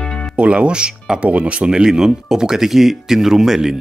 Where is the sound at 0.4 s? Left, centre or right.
Right.